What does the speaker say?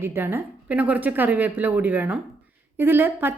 വേണ്ടിയിട്ടാണ്. പിന്നെ കുറച്ച് കറിവേപ്പില കൂടി വേണം. ഇതിൽ.